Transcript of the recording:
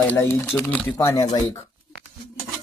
पहिला एक जग मिळतोय पाण्याचा एक.